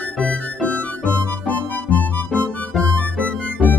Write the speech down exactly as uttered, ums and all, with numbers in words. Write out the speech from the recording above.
(no speech)